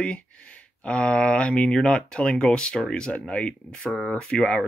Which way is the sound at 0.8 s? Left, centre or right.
Centre.